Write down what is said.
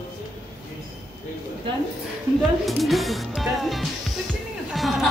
Done done done. कुछ नहीं।